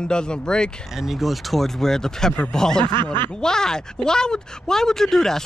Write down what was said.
Doesn't break, and he goes towards where the pepper ball exploded. Why? Why would you do that?